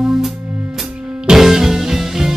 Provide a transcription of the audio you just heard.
(no speech)